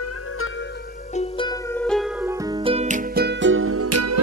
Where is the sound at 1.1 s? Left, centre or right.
Centre.